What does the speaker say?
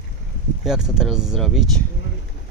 Jak to teraz zrobić?